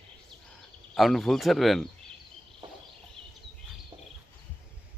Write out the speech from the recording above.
আপনি ফুল ছাড়বেন?